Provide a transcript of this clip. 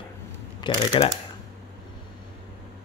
แกะเลยก็ได้